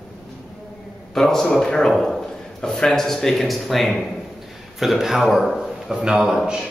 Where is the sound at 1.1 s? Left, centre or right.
Centre.